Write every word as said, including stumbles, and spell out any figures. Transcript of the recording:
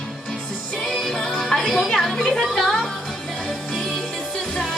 아직 목이 안 풀리셨죠?